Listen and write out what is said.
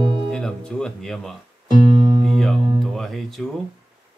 He lam chu a hniamah B ah a awm tawh a, hei chu.